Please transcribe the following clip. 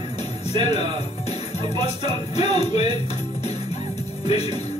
Instead of a bus tub filled with dishes.